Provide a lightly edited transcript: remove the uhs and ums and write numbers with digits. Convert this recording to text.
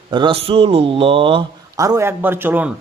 রাসূলুল্লাহ। আরও একবার চলুন।